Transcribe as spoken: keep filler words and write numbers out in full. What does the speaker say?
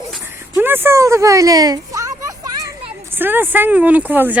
Bu nasıl oldu böyle? Sırada sen onu kovalayacaksın.